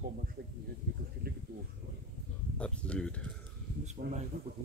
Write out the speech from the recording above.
Komm, schrecklich, hätte ich durch die Lücke durch. Absolut. Müssen wir mal rüber.